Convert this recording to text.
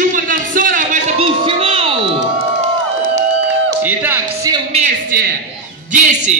Шума танцорам, это был финал. Итак, все вместе. 10.